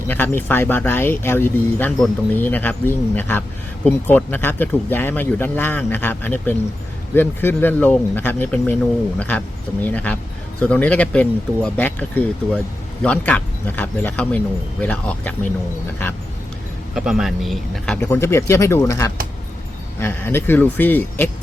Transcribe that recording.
นะครับ มีไฟ bar light LED ด้านบนตรงนี้นะครับ วิ่งนะครับ ปุ่มกดนะครับจะถูกย้ายมาอยู่ด้านล่างนะครับ อันนี้เป็นเลื่อนขึ้นเลื่อนลงนะครับ นี่เป็นเมนูนะครับ ตรงนี้นะครับ ส่วนตรงนี้ก็จะเป็นตัว back ก็คือตัวย้อนกลับนะครับ เวลาเข้าเมนู เวลาออกจากเมนูนะครับ ก็ประมาณนี้นะครับ เดี๋ยวผมจะเปรียบเทียบให้ดูนะครับ อันนี้คือ Lufi X